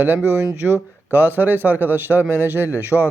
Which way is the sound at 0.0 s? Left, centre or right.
Right.